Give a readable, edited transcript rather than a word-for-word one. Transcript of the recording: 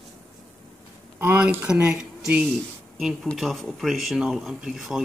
I connect the input of operational amplifier.